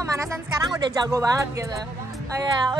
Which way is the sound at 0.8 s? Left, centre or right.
Centre.